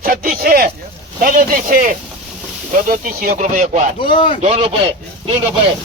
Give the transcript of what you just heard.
3600, 3700, 3701 रुपये, एक वार, 2 रुपये, 3 रुपये.